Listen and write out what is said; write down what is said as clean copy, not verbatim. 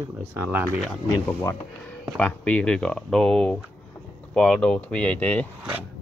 ដោយសារឡានវាអត់មានប្រវត្តិប៉ះពីឬក៏ដូរថ្ពាល់ដូរទ្វារអីទេបាទ។